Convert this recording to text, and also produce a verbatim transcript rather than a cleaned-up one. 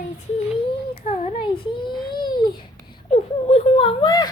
ชี้ขอหน่อยชี้ โอ้โหห่วงว่ะ